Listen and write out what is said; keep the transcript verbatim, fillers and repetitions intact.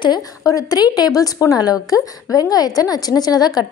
ஒரு three table spoon அளவுக்கு வெங்காயத்தை நான் சின்ன சின்னதாக கட்